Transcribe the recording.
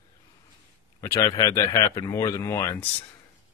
which I've had that happen more than once.